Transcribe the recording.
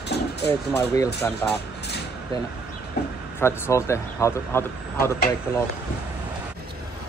Air to my wheels and then try to solve the how to break the lock.